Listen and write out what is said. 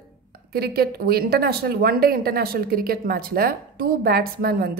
Cricket international one day international cricket மேட்ச்சில் 2 batsman வந்து.